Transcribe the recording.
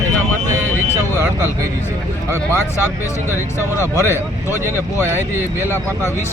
એના માટે રિક્ષાઓએ હડતાલ કરી છે. હવે 5-7 પેસેન્જર રિક્ષાવાળા ભરે તો જ એને પોહાય. અહીંથી બેલા પાટા 20.